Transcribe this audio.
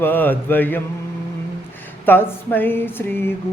ద్వయం తస్మై శ్రీ.